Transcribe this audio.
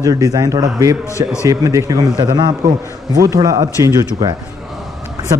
जो डिज़ाइन थोड़ा wave shape में देखने को मिलता था ना आपको, वो थोड़ा अब चेंज हो चुका है। सब।